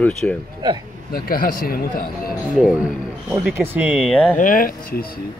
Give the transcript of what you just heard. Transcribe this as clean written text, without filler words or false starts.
Da cacasse in mutande. Vuol dire che sì, eh? Sì, sì.